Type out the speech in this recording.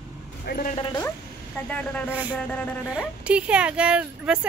ठीक है, अगर वैसे।